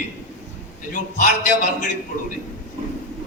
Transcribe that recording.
त्याच्यामुळे फार त्या भानगडीत पडू नये.